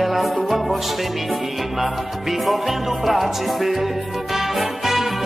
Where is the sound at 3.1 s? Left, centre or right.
Centre.